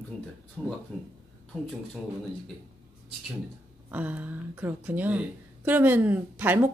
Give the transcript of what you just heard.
분들, 손목 아픈 통증 증후군은 이게 지킵니다. 아, 그렇군요. 예. 그러면 발목